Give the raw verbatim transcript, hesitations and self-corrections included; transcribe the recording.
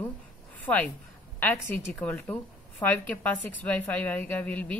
Five. X is equal to five के पास six by five आएगा, will be.